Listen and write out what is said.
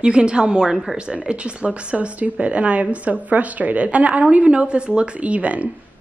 You can tell more in person. It just looks so stupid and I am so frustrated. And I don't even know if this looks even.